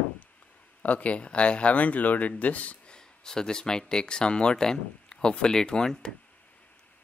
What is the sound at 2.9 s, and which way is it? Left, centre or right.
Speech, centre.